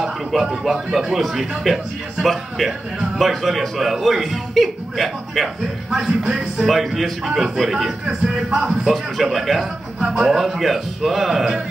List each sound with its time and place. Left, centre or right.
0.0 s a man's voice: centre
9.9 s a man's voice: centre
10.2 s a man's voice: centre